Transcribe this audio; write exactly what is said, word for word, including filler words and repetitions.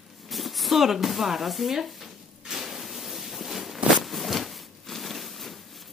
сорок два размер.